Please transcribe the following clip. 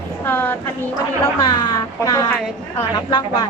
อันนี้วันนี้เรามางานรับรางวัล